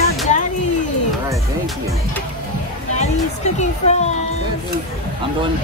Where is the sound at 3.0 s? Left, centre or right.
Left.